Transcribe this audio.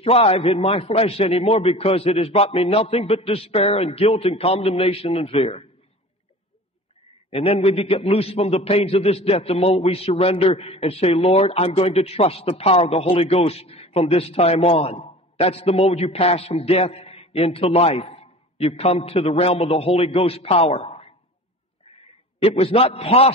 Strive in my flesh anymore because it has brought me nothing but despair and guilt and condemnation and fear. And then we get loose from the pains of this death the moment we surrender and say, Lord, I'm going to trust the power of the Holy Ghost from this time on. That's the moment you pass from death into life. You come to the realm of the Holy Ghost power. It was not possible.